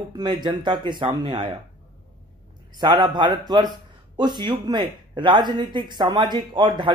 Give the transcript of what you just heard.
रूप में जनता के सामने आया। सारा भारतवर्ष उस युग में राजनीतिक, सामाजिक और धार्मिक।